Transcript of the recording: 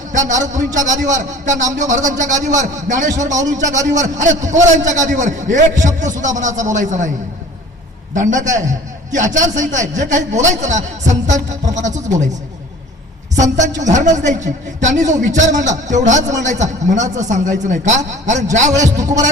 त्या नारदमुनींच्या गादीवर, त्या नामदेव महाराजांच्या गादीवर, ज्ञानेश्वर माऊलींच्या गादीवर, अरे तुकोबारायांच्या गादीवर एक शब्द सुद्धा मनाचा बोलायचा नाही. दंडक आहे ती आचारसंहिता आहे. जे काही बोलायचं ना, संतांच्या प्रमाणाचंच बोलायचं, संतांची उदाहरणच द्यायची. त्यांनी जो विचार मांडला तेवढाच मांडायचा, मनाचं सांगायचं नाही. का? कारण ज्या वेळेस तुकोबाराय.